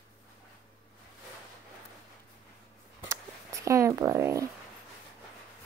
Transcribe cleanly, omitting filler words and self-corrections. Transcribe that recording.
It's kind of blurry.